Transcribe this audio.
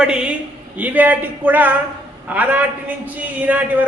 ఈవేటికి కూడా ఆనాటి నుంచి ఈనాటి వరకు.